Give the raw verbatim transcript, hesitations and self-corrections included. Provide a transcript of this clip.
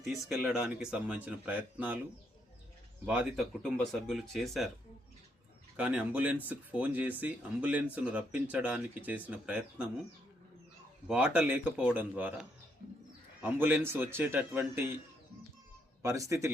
తీసుకెళ్లడానికి సంబంధించిన ప్రయత్నాలు బాధిత కుటుంబ సభ్యులు చేశారు. కానీ అంబులెన్స్కు ఫోన్ చేసి అంబులెన్స్ను రప్పించడానికి చేసిన ప్రయత్నము బాట లేకపోవడం ద్వారా అంబులెన్స్ వచ్చేటటువంటి పరిస్థితి.